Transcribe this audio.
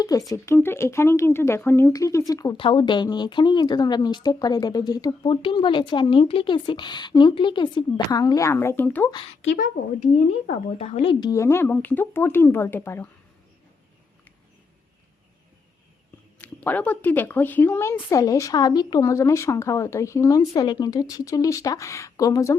Acid. কিন্তু এখানে কিন্তু দেখো নিউক্লিক অ্যাসিড কোথাও দেয়নি, এখানে কিন্তু তোমরা মিস্টেক করে দেবে, যেহেতু প্রোটিন বলেছে আর nucleic acid, nucleic acid ভাঙলে আমরা কিন্তু কী পাবো? ডিএনএ পাবো। তাহলে ডিএনএ এবং কিন্তু প্রোটিন বলতে পারো। পরবর্তী দেখো, হিউম্যান সেলে স্বাভাবিক ক্রোমোজোমের সংখ্যা কত? হিউম্যান সেলে কিন্তু 46টা ক্রোমোজোম।